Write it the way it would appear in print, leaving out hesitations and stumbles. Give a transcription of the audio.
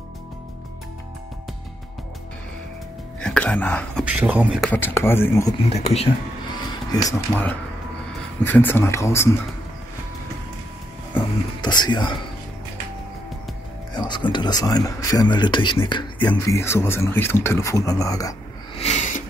Ein kleiner Abstellraum hier quasi im Rücken der Küche. Hier ist nochmal ein Fenster nach draußen. Das hier, ja, was könnte das sein? Fernmeldetechnik, irgendwie sowas in Richtung Telefonanlage.